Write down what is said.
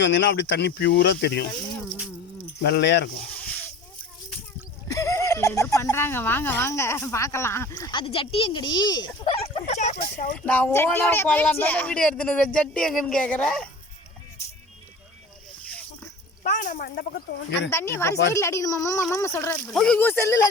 வந்தீங்கன்னா அப்படி தண்ணி பியூராக தெரியும், வெள்ளையாக இருக்கும். ஏதோ பண்றாங்க, வாங்க வாங்க பார்க்கலாம். அது ஜட்டி எங்கடி? நான் ஓனா கொள்ளலாம் தானே வீடியோ எடுத்துன்னு ஜட்டி எங்கன்னு கேட்குறேன். அந்த தண்ணியை வாரி சைடுல அடிக்கணுமா? மாமா மாமா சொல்றாரு பாருங்க. ஐயோ, செல்லுல.